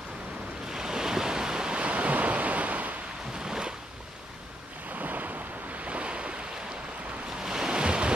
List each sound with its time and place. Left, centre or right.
0.7 s waves: centre
1.8 s waves: right
3.3 s waves: centre
4.9 s waves: right
5.9 s waves: right
7.4 s waves: centre